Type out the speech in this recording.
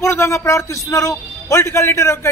పూర్వకంగా ప్రవర్తిస్తున్నారు. Political leader యొక్క.